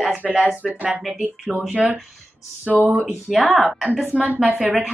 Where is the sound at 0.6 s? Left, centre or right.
Right.